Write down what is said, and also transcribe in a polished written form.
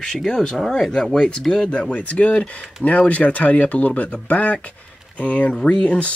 She goes. All right, that weight's good. That weight's good. Now we just got to tidy up a little bit the back and reinstall.